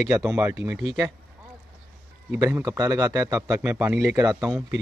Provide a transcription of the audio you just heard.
लेके आता हूँ बाल्टी में, ठीक है। इब्राहिम कपड़ा लगाता है, तब तक मैं पानी लेकर आता हूँ, फिर।